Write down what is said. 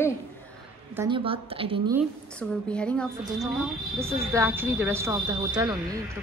Dhanyabad Aideni. So we'll be heading out for dinner now. This is actually the restaurant of the hotel only.